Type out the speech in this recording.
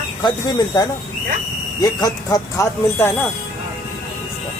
खत भी मिलता है ना? ये खत खत खाद मिलता है ना? इसका।